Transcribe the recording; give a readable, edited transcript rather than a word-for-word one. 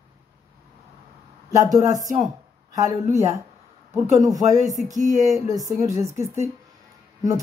L'adoration. Alléluia. Pour que nous voyions ici qui est le Seigneur Jésus-Christ, notre